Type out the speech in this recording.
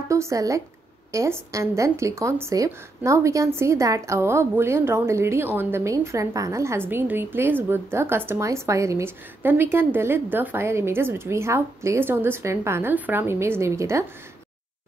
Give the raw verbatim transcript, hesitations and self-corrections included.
To select yes and then click on save. Now we can see that our boolean round L E D on the main front panel has been replaced with the customized fire image. Then we can delete the fire images which we have placed on this front panel from image navigator.